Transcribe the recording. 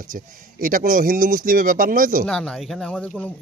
এটা কোনো হিন্দু মুসলিমের ব্যাপার নয় তো? না না, এখানে আমাদের কোনো।